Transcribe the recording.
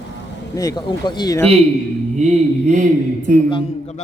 นี่ก็อุ้งเก้าอี้นะครับ กำลัง